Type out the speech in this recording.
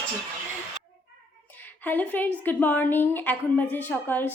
Hello friends, good morning. এখন বাজে সকাল।